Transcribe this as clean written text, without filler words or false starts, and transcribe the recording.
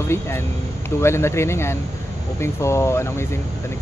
And do well in the training and hoping for an amazing the next.